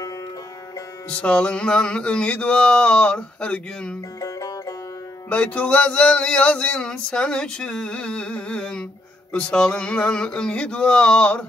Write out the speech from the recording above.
Visalından ümid var her gün. Beytu gazel yazın sen için. Visalından ümid var.